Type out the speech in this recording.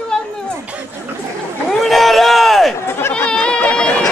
कोण है रे?